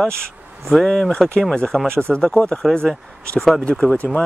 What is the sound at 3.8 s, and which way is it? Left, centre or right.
Speech, left.